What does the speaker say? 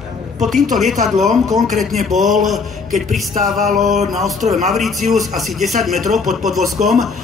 Pod týmto lietadlom konkrétne bol, keď pristávalo na ostrove Mauritius, asi 10 metrov pod podvozkom.